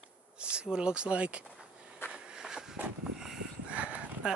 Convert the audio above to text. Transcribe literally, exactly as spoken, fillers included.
See what it looks like.